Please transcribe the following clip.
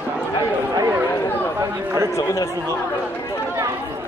还是走起来舒服。